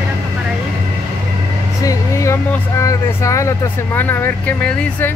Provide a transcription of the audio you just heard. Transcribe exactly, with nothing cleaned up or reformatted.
Sí, y vamos a regresar la otra semana a ver qué me dice.